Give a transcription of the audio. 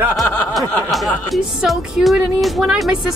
He's so cute, and he's when I my sister.